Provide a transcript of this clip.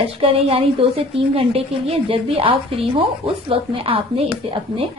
Rest करें, यानी 2 से 3 घंटे के लिए जब भी आप फ्री हो उस वक्त में आपने इसे अपने।